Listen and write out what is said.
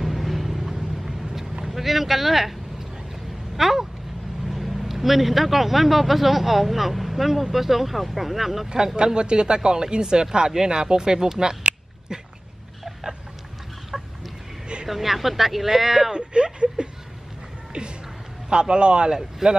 ມາກິນນຳກັນເລີຍ. ເອົ້າ ມື້ນີ້ຕາກ້ອງມັນບໍ່ປະສົງອອກເນາະ ມັນບໍ່ປະສົງເຂົ້າກ້ອງນຳເນາະ. ຄັນບໍ່ຈື່ຕາກ້ອງລະອິນເສີດພາບຢູ່ໃນໜ້າປົກເຟສບຸກນະ. ຕ້ອງຍາກຄົນຕັດອີກແລ້ວ. ພາບຫຼໍ່ໆແຫຼະ ແລ້ວ.